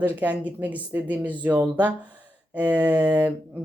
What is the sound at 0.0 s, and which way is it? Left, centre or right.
Speech, centre.